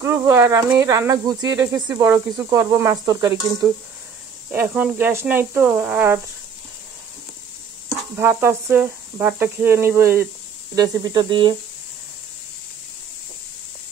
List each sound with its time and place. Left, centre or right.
0.0 s speech: centre
4.5 s speech: centre
8.2 s speech: centre